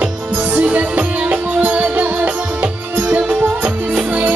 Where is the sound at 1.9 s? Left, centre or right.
Right.